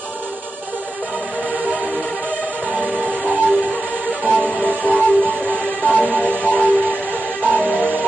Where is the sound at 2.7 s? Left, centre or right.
Right.